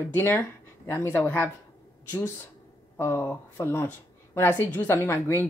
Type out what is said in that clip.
Dinner, that means I will have juice for lunch. When I say juice, I mean my green.